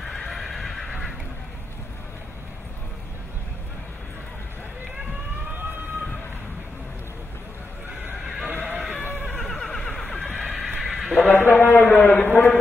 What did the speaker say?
On a parole.